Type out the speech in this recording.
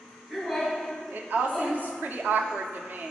It all seems pretty awkward to me.